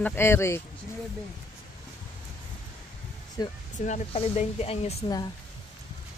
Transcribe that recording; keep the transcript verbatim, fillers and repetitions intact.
Anak Eric. Sin- Sinabi pala twenty anyos na.